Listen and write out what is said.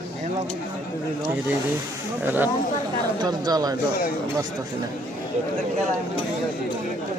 রে রে, এরা তোর জ্বালায় তো বাঁচতাছি না।